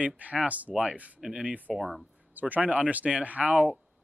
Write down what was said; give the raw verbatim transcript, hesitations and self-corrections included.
Past life in any form. So we're trying to understand how